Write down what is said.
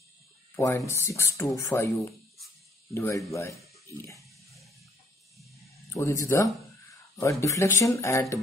0.625 divided by EI. So this is the deflection at